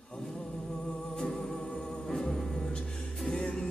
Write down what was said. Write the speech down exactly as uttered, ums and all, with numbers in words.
Heart in.